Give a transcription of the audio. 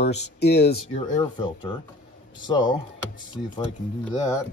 Is your air filter. So let's see if I can do that.